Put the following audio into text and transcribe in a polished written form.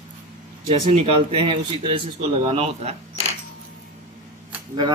जैसे निकालते हैं उसी तरह से इसको लगाना होता है।